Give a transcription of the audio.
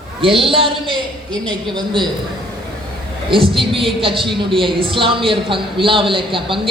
எல்லாருமே இன்னைக்கு வந்து எஸ்டிபிஐ கட்சியினுடைய இஸ்லாமியர் விழாவில்.